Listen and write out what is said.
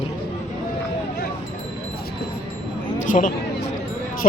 सोडा.